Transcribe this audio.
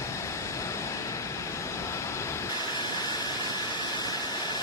(no speech)